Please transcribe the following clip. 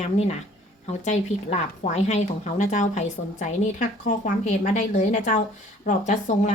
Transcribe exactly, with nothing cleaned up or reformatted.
ำนี่นะเฮาใจพริกลาบควายให้ของเฮานะเจ้าไผสนใจนี่ทักข้อความเพจมาได้เลยนะเจ้ารอบจัดส่ง